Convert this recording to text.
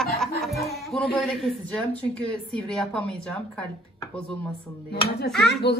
Bunu böyle keseceğim çünkü sivri yapamayacağım, kalp bozulmasın diye. Ne olacak? Sivri.